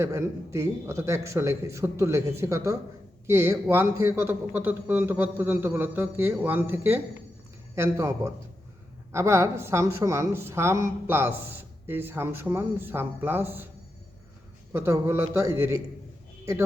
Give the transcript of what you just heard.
70, অর্থাৎ 100 লিখে 70 লিখেছি। কত? কে ওয়ান থেকে কত কত পর্যন্ত পদ পর্যন্ত বলতো? কে ওয়ান থেকে এনতম পদ। আবার সাম সমান সাম প্লাস, এই সাম সমান সাম প্লাস কত বলতো? এই যে এটা।